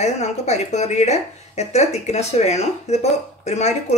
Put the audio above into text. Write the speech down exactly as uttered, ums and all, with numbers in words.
അതായത് നമുക്ക് പരിപ്പ് കറിയുടെ എത്ര തിക്നെസ് വേണോ, ഇതിപ്പോൾ ഒരുമാതിരി.